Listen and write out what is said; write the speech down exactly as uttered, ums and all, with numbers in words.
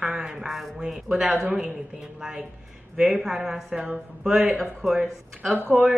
Time I went without doing anything. Like, very proud of myself. But of course, of course,